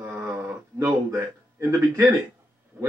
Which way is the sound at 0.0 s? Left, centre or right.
Right.